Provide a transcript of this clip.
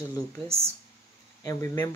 Lupus. And remember.